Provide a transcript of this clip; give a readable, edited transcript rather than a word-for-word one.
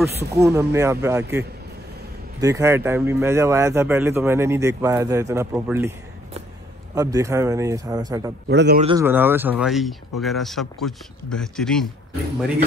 सुकून हमने यहाँ पे आके देखा है टाइमली। मैं जब आया था पहले तो मैंने नहीं देख पाया था इतना प्रॉपरली, अब देखा है मैंने ये सारा सेटअप बड़ा ज़बरदस्त बना हुआ है, सफाई वगैरह सब कुछ बेहतरीन। मरी के।